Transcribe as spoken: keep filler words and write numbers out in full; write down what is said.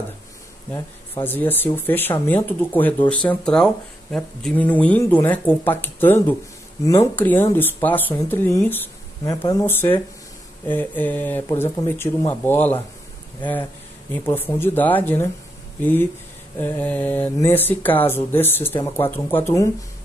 Né? Fazia-se o fechamento do corredor central, né? Diminuindo, né? Compactando, não criando espaço entre linhas, né? Para não ser, é, é, por exemplo, metido uma bola é, em profundidade, né? E é, nesse caso desse sistema quatro um quatro um,